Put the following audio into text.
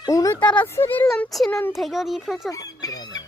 오늘따라 스릴 넘치는 대결이 펼쳐. 그러네.